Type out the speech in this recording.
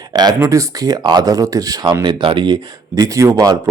এক নোটিশ খেয়ে আদালতের সামনে দাঁড়িয়ে দ্বিতীয়বার।